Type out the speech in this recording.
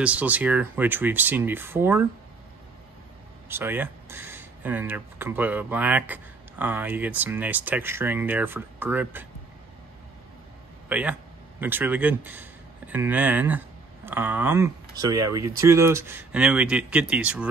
Pistols here, which we've seen before. So yeah, and then they're completely black. You get some nice texturing there for the grip. But yeah, looks really good. And then, so yeah, we get two of those, and then we get these.